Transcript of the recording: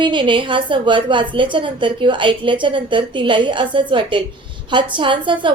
रोहिणीने हा संवाद वाचल्याच्या नंतर किंवा ऐकल्याच्या नंतर तिलाही असंच वाटेल. हा छानसा.